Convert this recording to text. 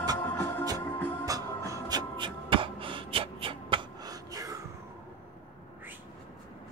(no speech)